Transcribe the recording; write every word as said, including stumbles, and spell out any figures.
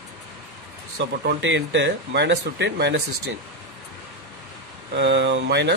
So அப்போ twenty into minus fifteen minus sixteen minus.